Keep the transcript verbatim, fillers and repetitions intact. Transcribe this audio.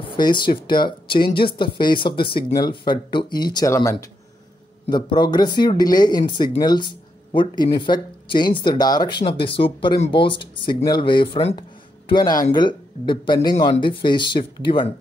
Phase shifter changes the phase of the signal fed to each element. The progressive delay in signals would in effect change the direction of the superimposed signal wavefront to an angle depending on the phase shift given.